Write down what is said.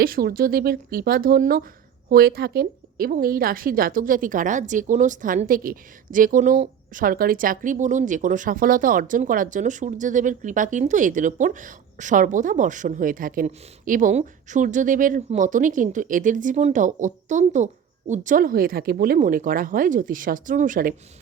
সূর্যদেবের কৃপাধন্য হয়ে থাকেন এবং এই রাশির জাতক জাতিকারা যে কোনো স্থান থেকে যে কোনো সরকারি চাকরি বলুন, যে কোনো সফলতা অর্জন করার জন্য সূর্যদেবের কৃপা কিন্তু এদের ওপর সর্বদা বর্ষণ হয়ে থাকেন এবং সূর্যদেবের মতনই কিন্তু এদের জীবনটাও অত্যন্ত উজ্জ্বল হয়ে থাকে বলে মনে করা হয় জ্যোতিষশাস্ত্র অনুসারে।